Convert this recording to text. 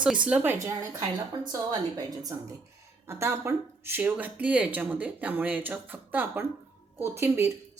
दिसलं पाहिजे आणि खायला पण चव आली पाहिजे चांगली. आता आपण शेव घातली आहे याच्यामध्ये, त्यामुळे याच्यात फक्त आपण कोथिंबीर.